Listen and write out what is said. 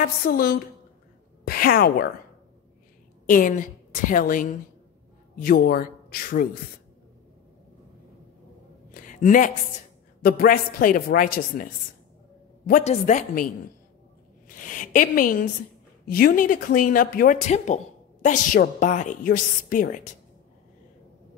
Absolute power in telling your truth. Next, the breastplate of righteousness. What does that mean? It means you need to clean up your temple. That's your body, your spirit.